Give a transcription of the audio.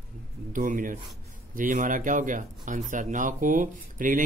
2 minute. यही हमारा क्या हो गया आंसर। नाव को पिघलेंगे।